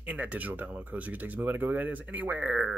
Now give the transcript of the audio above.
In that digital download code, so you can take this movie and go guys anywhere.